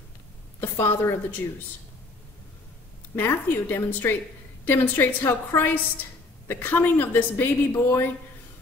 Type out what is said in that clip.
the father of the Jews. Matthew demonstrates how Christ, the coming of this baby boy,